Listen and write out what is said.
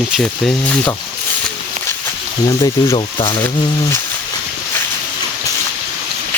Tsev peb ntaus, nyob nplej twb zaus tas lawm.